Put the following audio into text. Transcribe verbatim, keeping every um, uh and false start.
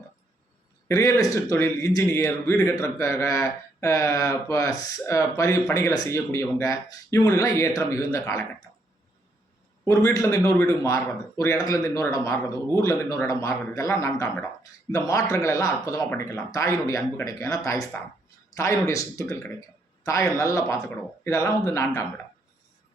Real estate தொழில், engineer, வீடு கட்டுற ப- ப- ப- பணி பணிகளை செய்யக்கூடியவங்க, இவங்களுக்கெல்லாம் ஏற்றம் மிகுந்த காலகட்டம். ஒரு வீட்டிலேருந்து இன்னொரு வீட்டுக்கு மாறுறது, ஒரு இடத்துலேருந்து இன்னொரு இடம் மாறுறது, ஒரு ஊர்லேருந்து இன்னொரு இடம் மாறுறது, இதெல்லாம் நான்காம் இடம். இந்த மாற்றங்கள் எல்லாம் அற்புதமாக பண்ணிக்கலாம். தாயினுடைய அன்பு கிடைக்கும். ஏன்னா தாய் ஸ்தானம். தாயினுடைய சொத்துக்கள் கிடைக்கும். தாயை நல்லா பார்த்துக்கிடுவோம். இதெல்லாம் வந்து நான்காம் இடம்.